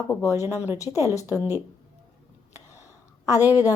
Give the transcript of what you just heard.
భోజనం రుచి తెలుస్తుంది. అదేవిధంగా.